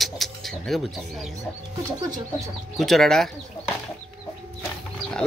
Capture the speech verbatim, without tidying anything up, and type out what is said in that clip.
చిన్నగా బుజ్జి. కూర్చో కూర్చో కూర్చో. కూర్చోరాడా.